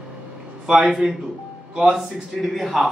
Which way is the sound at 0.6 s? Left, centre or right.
Centre.